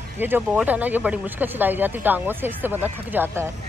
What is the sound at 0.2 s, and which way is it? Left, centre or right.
Speech, centre.